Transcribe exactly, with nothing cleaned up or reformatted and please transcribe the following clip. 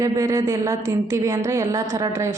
ಬೇರೆದೆಲ್ಲ ತಿಂತೀವಿ ಅಂದರೆ ಎಲ್ಲ ಥರ ಡ್ರೈ.